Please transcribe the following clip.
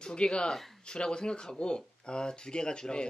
두 개가 주라고 생각하고. 아, 두 개가 주라고. 네.